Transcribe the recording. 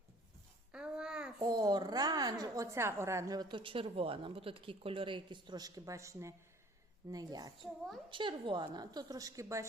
Оранж, оця оранжева, то червона, бо то такі кольори якісь трошки, бач, не які. Червона? Червона, то трошки, бач,